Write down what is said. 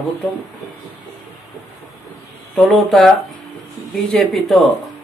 ప్రభుత్వం తొలుత బీజేపీతో.